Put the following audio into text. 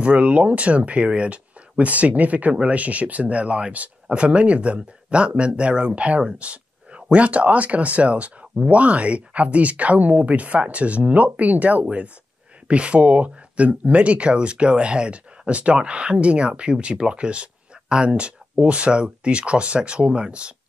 A long-term period with significant relationships in their lives. And for many of them, that meant their own parents. We have to ask ourselves, why have these comorbid factors not been dealt with before the medicos go ahead and start handing out puberty blockers and also these cross-sex hormones?